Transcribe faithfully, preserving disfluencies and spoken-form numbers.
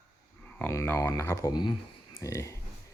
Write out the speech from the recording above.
ห้องนอนนะครับผมนี่